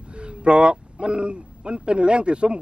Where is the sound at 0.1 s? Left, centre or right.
Right.